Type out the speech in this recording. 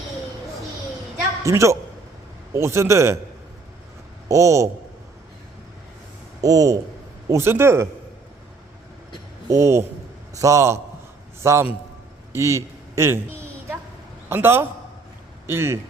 시작. 힘줘. 오, 센데. 5, 5, 5, 센데. 5, 4, 3, 2, 1. 시작. 한다. 1.